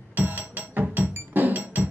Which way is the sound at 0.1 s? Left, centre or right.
Right.